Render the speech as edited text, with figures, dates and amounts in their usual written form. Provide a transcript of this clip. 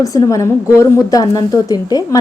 పులుసును మనము గోరుముద్ద అన్నంతో తింటే.